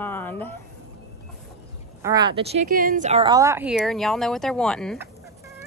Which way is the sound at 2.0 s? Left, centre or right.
Centre.